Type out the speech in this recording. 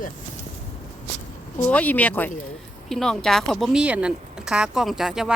โอ้ยอีแม่ข่อย พี่น้องจ้าข่อยบ่มีอันนั้นขากล้องจ้าจะว่า